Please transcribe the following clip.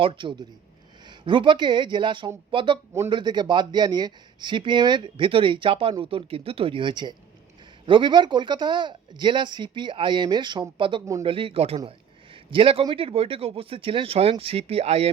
চৌধুরী। রূপাকে জেলা সম্পাদক মণ্ডলী থেকে বাদ দেওয়া নিয়ে সিপিএমের ভেতরেই চাপা নতুন কিন্তু তৈরি হয়েছে। রবিবার কলকাতা জেলা সিপিআইএমের সম্পাদক মণ্ডলী গঠন হয়। জেলা কমিটির বৈঠকে উপস্থিত ছিলেন স্বয়ং সিপিআইএম।